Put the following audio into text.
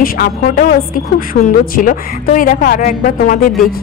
আবহাওয়াটাও আজকে খুব সুন্দর ছিল। তো এই দেখো আরও একবার তোমাদের দেখি।